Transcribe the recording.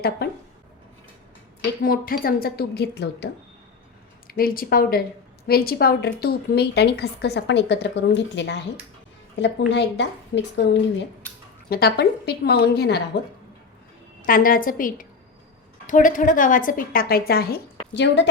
आपण एक मोठा चमचा तूप घेतलं होतं. वेलची पावडर, तूप, मीठ आणि खसखस आपण एकत्र करून घेतलेला आहे. त्याला पुन्हा एकदा मिक्स करून घेऊया. आता आपण पीठ मळून घेणार आहोत. तांदळाचं पीठ, थोडं थोडं गव्हाचं पीठ टाकायचं आहे. जेवढं.